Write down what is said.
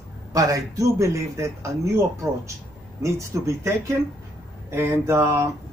But I do believe that a new approach needs to be taken, and